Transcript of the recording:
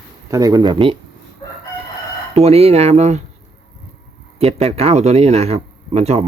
ถ้าเลขเป็นแบบนี้ ตัวนี้นะครับเนาะ789ตัวนี้นะครับ มันชอบ